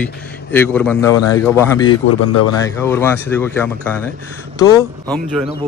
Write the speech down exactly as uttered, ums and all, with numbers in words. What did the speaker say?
एक और बंदा बनाएगा, वहाँ भी एक और बंदा बनाएगा, और वहाँ से देखो क्या मकान है। तो हम जो है ना वो।